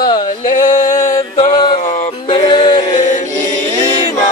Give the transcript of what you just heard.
Leba.